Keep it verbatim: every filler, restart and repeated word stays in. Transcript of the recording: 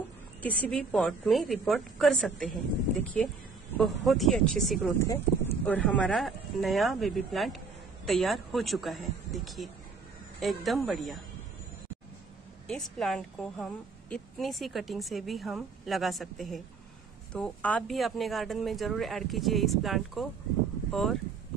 किसी भी पॉट में रिपोर्ट कर सकते हैं। देखिए बहुत ही अच्छी सी ग्रोथ है और हमारा नया बेबी प्लांट तैयार हो चुका है। देखिए एकदम बढ़िया। इस प्लांट को हम इतनी सी कटिंग से भी हम लगा सकते हैं। तो आप भी अपने गार्डन में ज़रूर ऐड कीजिए इस प्लांट को और।